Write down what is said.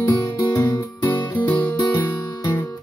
(no speech)